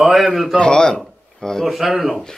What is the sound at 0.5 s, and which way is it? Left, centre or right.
A man's voice, centre.